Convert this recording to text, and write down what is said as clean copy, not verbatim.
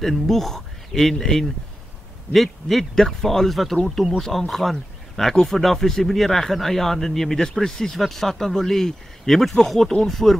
En moeg en net dik vir alles wat rondom ons aangaan. Maar ek wil vandag vir sê, moenie reg in eie hande neem nie. Dis presies wat Satan wil hê. Jy moet vir God onvoorwaardelik.